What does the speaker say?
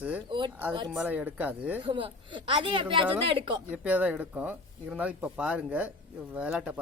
அதுக்கு மேலே எடுக்காது. ஆமா, அதே எப்பயாச்சும் தான் எடுக்கும். எப்பயாவது தான் எடுக்கும். இருந்தாலும் இப்போ பாருங்க, விளையாட்டை.